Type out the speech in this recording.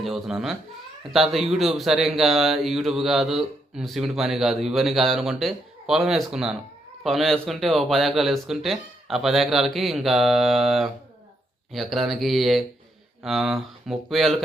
చెబుతున్నాను. తర్వాత యూట్యూబ్ సరే, ఇంకా యూట్యూబ్ కాదు, సిమెంట్ పని కాదు, ఇవన్నీ కాదు అనుకుంటే పొలం వేసుకున్నాను. పొలం వేసుకుంటే ఓ 10 ఎకరాలు వేసుకుంటే ఆ 10 ఎకరాలకి ఇంకా ఎకరానికి 30,000.